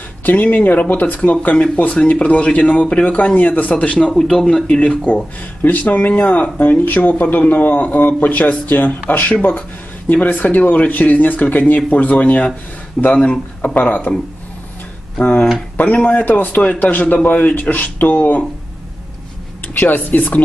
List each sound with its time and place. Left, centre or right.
0.2 s speech: left
3.7 s speech: left
4.2 s speech: centre
4.5 s speech: centre
15.8 s speech: left
19.7 s speech: left